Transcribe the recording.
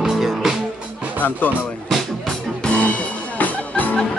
Антоновы.